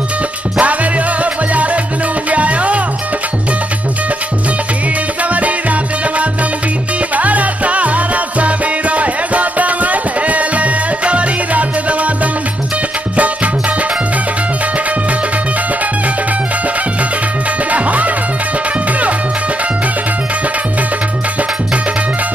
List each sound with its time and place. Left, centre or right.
0.6 s music: right
5.3 s music: right
13.1 s music: right
17.6 s music: right